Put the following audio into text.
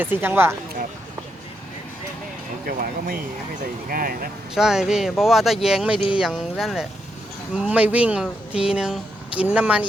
4 จังหวะ ครับ หกจังหวะก็ไม่ได้ง่ายนะ ใช่พี่ เพราะว่าถ้าแยงไม่ดีอย่างนั่นแหละ ไม่วิ่งทีนึงกินน้ำมัน